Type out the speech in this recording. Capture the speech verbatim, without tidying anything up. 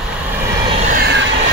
(no speech)